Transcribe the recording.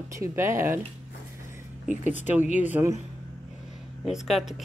Too bad. You could still use them. It's got the